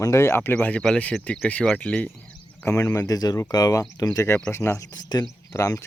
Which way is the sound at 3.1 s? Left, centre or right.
Left.